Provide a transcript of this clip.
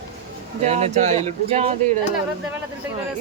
ജാതിയുടെ.